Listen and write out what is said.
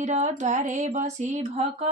ଦ୍ୱାରେ ବସି।